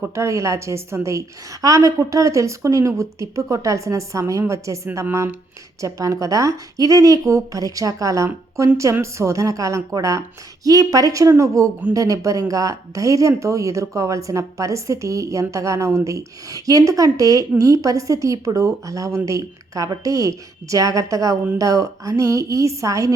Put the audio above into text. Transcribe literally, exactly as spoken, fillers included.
కుట్రలు ఇలా చేస్తుంది. ఆమె కుట్రలు తెలుసుకుని నువ్వు తిప్పికొట్టాల్సిన సమయం వచ్చేసిందమ్మా. చెప్పాను కదా, ఇది నీకు పరీక్షాకాలం, కొంచెం శోధన కాలం కూడా. ఈ పరీక్షను నువ్వు గుండె నిబ్బరంగా ధైర్యంతో ఎదుర్కోవాల్సిన పరిస్థితి ఎంతగానో ఉంది. ఎందుకంటే నీ పరిస్థితి ఇప్పుడు అలా ఉంది కాబట్టి జాగ్రత్తగా ఉండవు అని ఈ సాయిని.